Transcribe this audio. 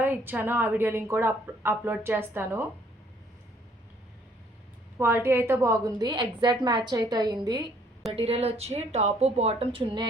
ఇచ్చాను, ఆ video link కూడా అప్లోడ్ చేస్తాను. క్వాలిటీ అయితే బాగుంది, ఎగ్జాక్ట్ మ్యాచ్ అయితే అయ్యింది. మెటీరియల్ వచ్చి టాపు, బాటమ్, చున్నీ.